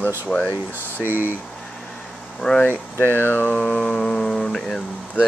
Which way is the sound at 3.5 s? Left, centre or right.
Left.